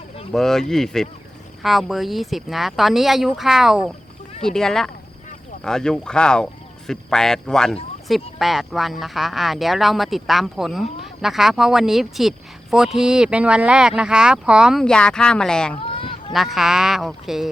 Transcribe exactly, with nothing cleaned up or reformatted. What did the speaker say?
เบอร์ยี่สิบ ข้าวเบอร์ ยี่สิบ นะ ตอนนี้อายุข้าวกี่เดือนละ อายุข้าว สิบแปด วัน สิบแปด วันนะคะอ่าเดี๋ยวเรามาติดตามผลนะคะ เพราะวันนี้ฉีดโฟทีเป็นวันแรกนะคะ พร้อมยาฆ่าแมลงนะคะ โอเค